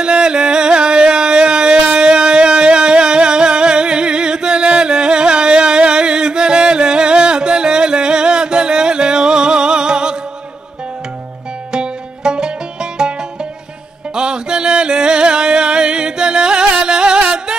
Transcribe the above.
Delele delele delele delele ah. Ah delele delele.